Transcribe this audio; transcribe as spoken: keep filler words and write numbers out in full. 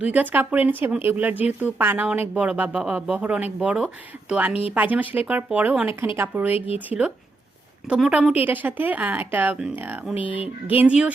দুই গজ কাপড় এনেছে এবং এগুলার যেহেতু পানা অনেক বড় বা বহর অনেক বড়, তো আমি পায়জামা সেলাই করার পরেও অনেকখানি কাপড় রয়ে গিয়েছিল। তো মোটামুটি এটার সাথে একটা উনি গেঞ্জিও।